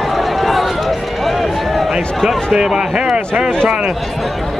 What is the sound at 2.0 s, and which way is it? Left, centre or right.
A man's voice, centre.